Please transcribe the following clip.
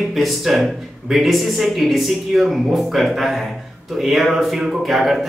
piston BDC से TDC की ओर move करता है तो एयर और फ्यूल को क्या करता